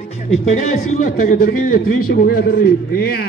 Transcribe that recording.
Esperé a decirlo hasta que termine el estribillo porque era terrible.